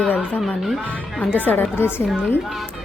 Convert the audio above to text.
వెళ్తామని, అంత సడన్.